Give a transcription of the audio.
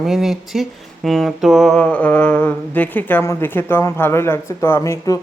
নিচ্ছি। তো দেখি কেমন, দেখে তো আমার ভালোই লাগছে। তো আমি একটু।